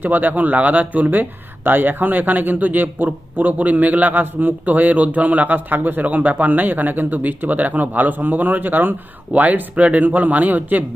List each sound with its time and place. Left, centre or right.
0.0 s speech: right